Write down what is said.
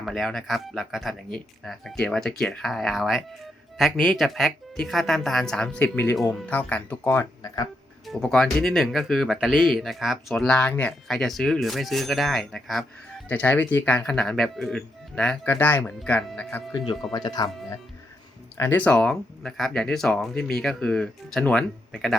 มาแล้วนะครับ แล้วก็ทำอย่างนี้นะสังเกตว่าจะเขียนค่า IR ไว้ แพ็คนี้จะแพ็คที่ค่าต้านทาน 30 มิลลิโอห์มเท่ากันทุกก้อนนะครับ อุปกรณ์ชิ้นที่ 1 ก็คือแบตเตอรี่นะครับ ส่วนรางเนี่ยใครจะซื้อหรือไม่ซื้อก็ได้นะครับ จะใช้วิธีการขนานแบบอื่นนะก็ได้เหมือนกันนะครับ ขึ้นอยู่กับว่าจะทำนะ อันที่2นะครับ อย่างที่ 2 ที่มีก็คือฉนวนเป็นกระดาษ